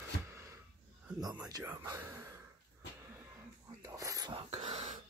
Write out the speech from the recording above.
I love my job. What the fuck?